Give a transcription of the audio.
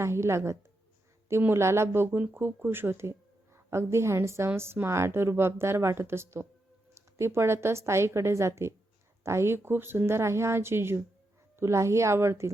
नाही लागत. ती मुलाला बघून खूप खुश होते. अगदी हँडसम, स्मार्ट, रुबाबदार वाटत असतो. ती पळतच ताईकडे जाते. ताई, खूप सुंदर आहे हा जीजू, तुलाही आवडतील.